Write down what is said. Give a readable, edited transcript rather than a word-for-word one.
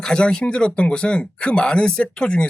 가장 힘들었던 것은 그 많은 섹터 중에.